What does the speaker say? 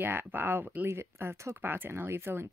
But I'll leave it, I'll talk about it and I'll leave the link.